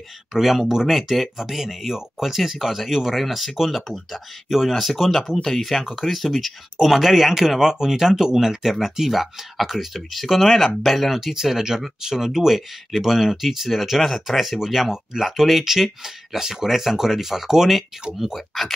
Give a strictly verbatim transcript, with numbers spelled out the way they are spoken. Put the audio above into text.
Proviamo Burnete? Va bene, io qualsiasi cosa, io vorrei una seconda punta, io voglio una seconda punta di fianco a Krstovic, o magari anche una vo- ogni tanto un'alternativa a Krstovic. Secondo me la bella notizia della giornata, sono due le buone notizie della giornata, tre se vogliamo, lato Lecce, la sicurezza ancora di Falcone, che comunque anche